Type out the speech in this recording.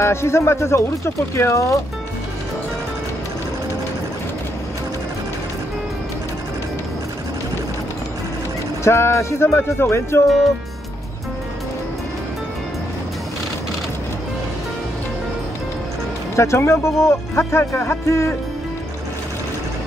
시선 맞춰서 오른쪽 볼게요. 자, 시선 맞춰서 왼쪽. 자, 정면 보고 하트 할까요? 하트.